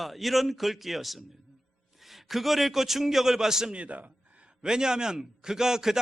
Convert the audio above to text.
이런 글귀였습니다. 그걸 읽고 충격을 받습니다. 왜냐하면 그가 그